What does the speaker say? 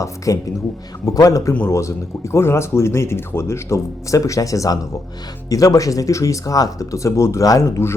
В кемпінгу, буквально при морозивнику, і кожен раз, коли від неї ти відходиш, то все починається заново. І треба ще знайти, що їй сказати. Тобто це було реально дуже.